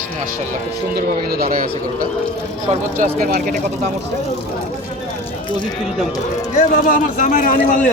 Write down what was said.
মাশাআল্লাহ, খুব সুন্দরভাবে কিন্তু দাঁড়ায় আছে গরুটা। সর্বোচ্চ আজকের মার্কেটে কত দাম উঠছে? 25-30 দাম। এ বাবা, আমার জামাই রানি মারলে।